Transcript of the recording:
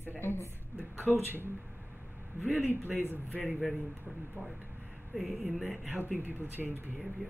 Rights. The coaching really plays a very, very important part in helping people change behavior.